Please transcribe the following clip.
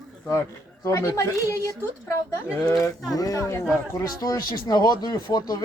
Так, то ми Пані Марія є тут, правда? Так, користуючись нагодою, фото.